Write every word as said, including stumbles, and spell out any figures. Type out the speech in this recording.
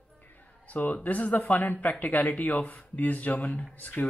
So this is the fun and practicality of these German screw.